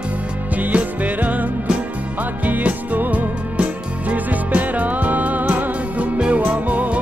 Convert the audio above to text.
Te esperando, aqui estou, desesperado, meu amor.